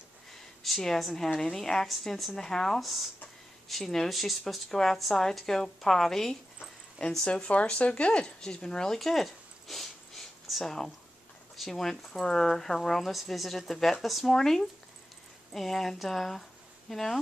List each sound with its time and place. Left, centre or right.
0.7 s speech: centre
1.9 s speech: centre
2.3 s speech: centre
2.8 s speech: centre
4.6 s speech: centre
4.9 s speech: centre; by 8.3 s left
8.4 s sniff: centre
11.5 s speech: centre